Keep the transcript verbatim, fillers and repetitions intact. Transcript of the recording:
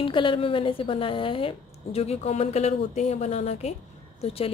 Colour में मैंने इसे बनाया है, जो कि कॉमन कलर होते हैं बनाना के। तो चलिए।